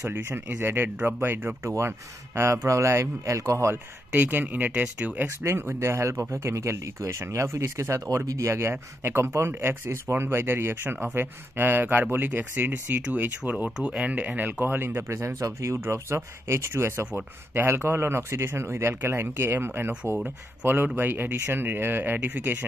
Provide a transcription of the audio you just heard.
Solution is added drop by drop to one propyl alcohol taken in a test tube. Explain with the help of a chemical equation. या फिर इसके साथ और भी दिया गया है, a compound X is formed by the reaction of a carbolic acid C2H4O2 and an alcohol in the presence of few drops of H2SO4. The alcohol on oxidation with alkaline KMnO4 followed by addition acidification.